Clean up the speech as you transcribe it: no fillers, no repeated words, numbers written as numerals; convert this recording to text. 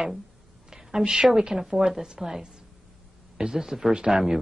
I'm sure we can afford this place. Is this the first time you've